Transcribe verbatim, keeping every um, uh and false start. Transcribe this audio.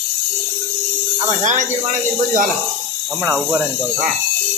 આમાં જાણેજી માણેજી બધું હાલે. હમણાં ઉભો રહીને કહું. હા.